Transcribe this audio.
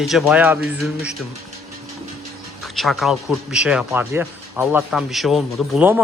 Gece bayağı bir üzülmüştüm. Çakal, kurt bir şey yapar diye. Allah'tan bir şey olmadı. Bulamadım.